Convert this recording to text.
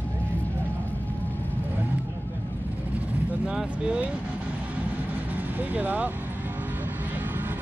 A nice feeling. Pick it up.